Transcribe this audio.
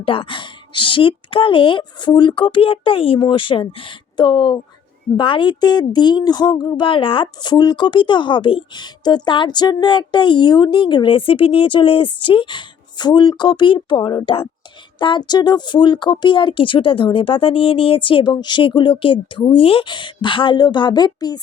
শীতকালে ফুলকপি একটা ইমোশন। তো বাড়িতে দিন হোক বা রাত, ফুলকপি তো হবেই। তো তার জন্য একটা ইউনিক রেসিপি নিয়ে চলে এসেছি, ফুলকপির পরোটা। তার জন্য ফুলকপি আর কিছুটা ধনেপাতা নিয়ে নিয়েছি এবং সেগুলোকে ধুয়ে ভালোভাবে পিস।